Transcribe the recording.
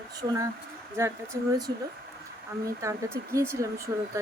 সোনা যার কাছে হয়েছিল, আমি তার কাছে গিয়েছিলাম 16 তারিখ।